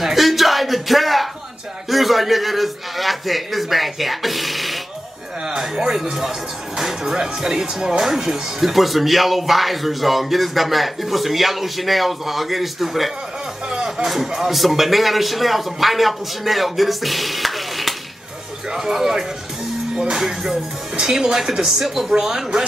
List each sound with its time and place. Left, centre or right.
0.0 s a sound: centre
1.9 s speech: centre
5.6 s speech: centre
18.7 s speech: centre